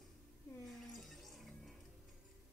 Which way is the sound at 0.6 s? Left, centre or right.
Centre.